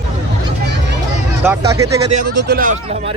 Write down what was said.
ধাক্কা খেতে খেতে এত দূর চলে আসলাম। আর।